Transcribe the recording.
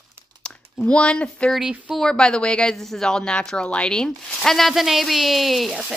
134. By the way, guys, this is all natural lighting. And that's an AB. Yes, it